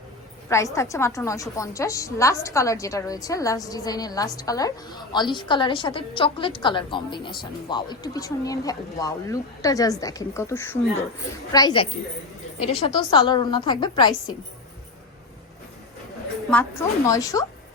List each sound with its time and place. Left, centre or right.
0.4 s a woman's voice: centre
16.5 s a woman's voice: centre